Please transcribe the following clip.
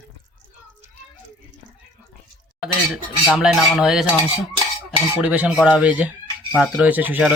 আমাদের গামলায় নামানো হয়ে গেছে মাংস, এখন পরিবেশন করা হবে। এই যে ভাত রয়েছে, শসা।